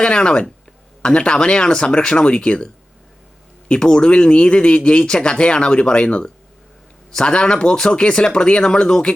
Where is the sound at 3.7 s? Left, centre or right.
Centre.